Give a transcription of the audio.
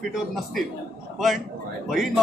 व्यासपीठावर नसतील, पण बहीण.